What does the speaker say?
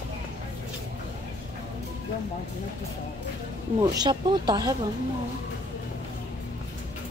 Một sắp bố tỏ hết bấm mò.